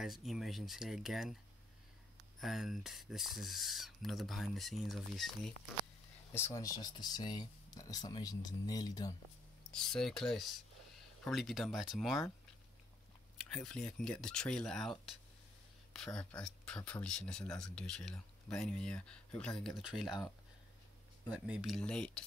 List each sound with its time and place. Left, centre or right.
0.0 s speech: centre
2.4 s speech: centre
6.3 s speech: centre
9.6 s speech: centre
13.5 s speech: centre
21.3 s speech: centre